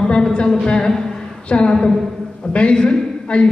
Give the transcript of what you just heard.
Brother Telepath. Shout out to Amazing. How you